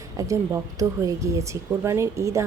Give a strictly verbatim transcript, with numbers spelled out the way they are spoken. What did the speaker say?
একজন ভক্ত হয়ে গিয়েছি। কোরবানির ঈদ।